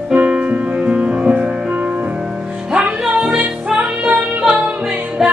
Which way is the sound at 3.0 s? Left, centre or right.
Centre.